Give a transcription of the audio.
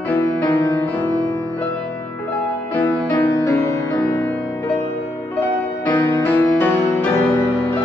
(no speech)